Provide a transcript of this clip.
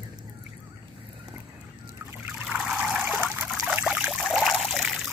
(no speech)